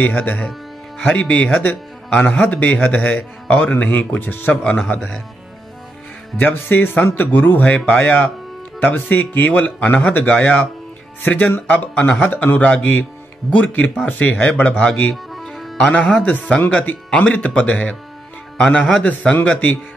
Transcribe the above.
बेहद है। हरि बेहद अनहद बेहद है, और नहीं कुछ सब अनहद है। जब से संत गुरु है पाया, तब से केवल अनहद गाया। सृजन अब अनहद अनुरागी, गुर कृपा से है बड़भागी। अनहद संगति अमृत पद है, अनहद संगति।